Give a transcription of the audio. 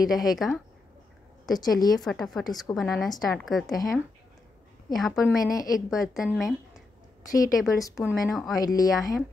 रहेगा। तो चलिए फटाफट इसको बनाना स्टार्ट करते हैं। यहाँ पर मैंने एक बर्तन में 3 टेबलस्पून मैंने ऑयल लिया है।